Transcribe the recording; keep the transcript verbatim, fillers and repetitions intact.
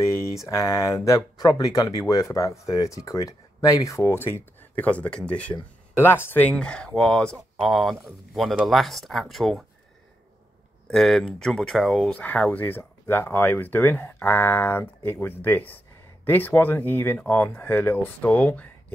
These, and they're probably going to be worth about thirty quid, maybe forty, because of the condition. The last thing was on one of the last actual um, Jumbotrails houses that I was doing, and it was this. This wasn't even on her little stall.